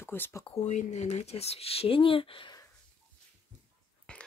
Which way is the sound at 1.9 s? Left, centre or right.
Left.